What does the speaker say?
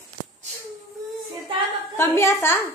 ಕಮ್ಮಿ ಆತಾ?